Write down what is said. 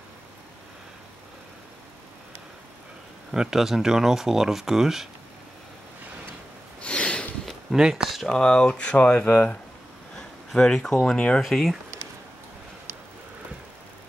That doesn't do an awful lot of good. Next, I'll try the verticollinearity.